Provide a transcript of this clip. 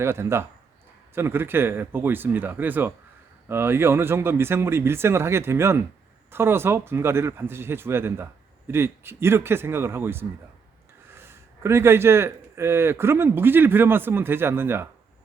된다. 저는 그렇게 보고 있습니다. 그래서 이게 어느 정도 미생물이 밀생을 하게 되면 털어서 분갈이를 반드시 해줘야 된다. 이렇게 생각을 하고 있습니다. 그러니까 이제 그러면 무기질 비료만 쓰면 되지 않느냐.